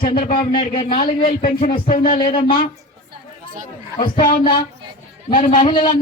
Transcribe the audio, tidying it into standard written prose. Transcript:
చంద్రబాబు నాయుడు గారు 4000 పెన్షన్ వస్తుందా లేదమ్మా? వస్తా ఉందా? మరి మహిళలందరూ.